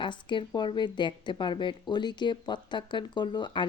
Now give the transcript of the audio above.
আজকের পর্বে দেখতে পারবেন অলিকে প্রত্যাখ্যান করলো।